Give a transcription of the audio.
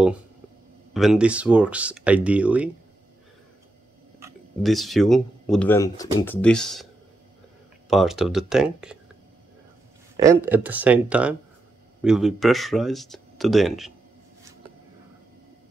When this works ideally, this fuel would vent into this part of the tank and at the same time will be pressurized to the engine.